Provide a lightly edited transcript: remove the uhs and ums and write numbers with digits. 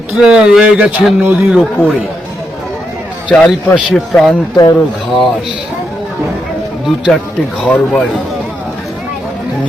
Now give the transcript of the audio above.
রয়ে গেছে নদীর ওপরে, চারিপাশে প্রান্তর ও ঘাস, দু চারটে ঘর বাড়ি।